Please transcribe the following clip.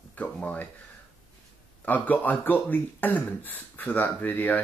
I've got the elements for that video.